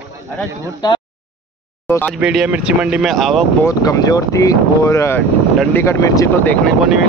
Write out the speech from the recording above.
अरे झूठा। तो आज बेड़िया मिर्ची मंडी में आवक बहुत कमज़ोर थी और डंडीकट मिर्ची तो देखने को नहीं मिली।